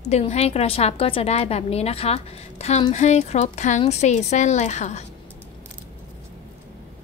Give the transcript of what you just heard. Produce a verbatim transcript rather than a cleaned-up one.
ดึงให้กระชับก็จะได้แบบนี้นะคะ ทำให้ครบทั้งสี่เส้นเลยค่ะ